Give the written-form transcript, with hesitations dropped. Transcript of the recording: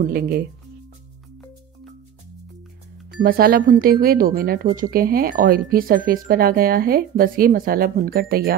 भून लेंगे। मसाला भुनते हुए 2 मिनट हो चुके हैं। ऑयल भी सरफेस पर आ गया है। बस ये मसाला भुनकर तैयार।